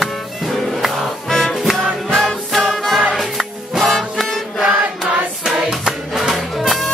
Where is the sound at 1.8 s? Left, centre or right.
Centre.